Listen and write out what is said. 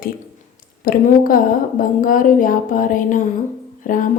ప్రముఖ బంగారు వ్యాపారైన.